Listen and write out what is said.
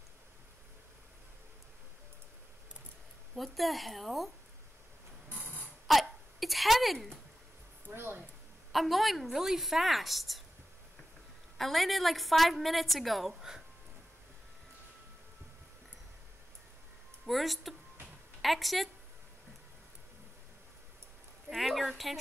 What the hell? It's heaven! Really? I'm going really fast. I landed like 5 minutes ago. Where's the exit? I have your attention.